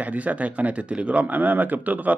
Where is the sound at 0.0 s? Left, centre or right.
Right.